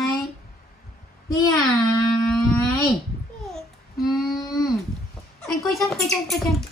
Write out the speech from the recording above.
នេះហើយ អង្គុយសិនអង្គុយសិនអង្គុយសិន។